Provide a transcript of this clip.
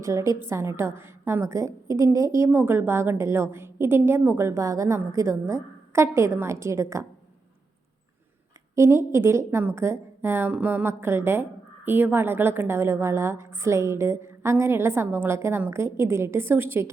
ടിപ്സാണ് കേട്ടോ. നമുക്ക് ഇതിന്റെ ഈ മുകൾ ഭാഗം ഉണ്ടല്ലോ, ഇതിന്റെ മുകൾ ഭാഗം നമുക്കിതൊന്ന് കട്ട് ചെയ്ത് മാറ്റിയെടുക്കാം. ഇനി ഇതിൽ നമുക്ക് മക്കളുടെ ഈ വളകളൊക്കെ ഉണ്ടാവുമല്ലോ, വള, സ്ലൈഡ്, അങ്ങനെയുള്ള സംഭവങ്ങളൊക്കെ നമുക്ക് ഇതിലിട്ട് സൂക്ഷിച്ച് വയ്ക്കാം.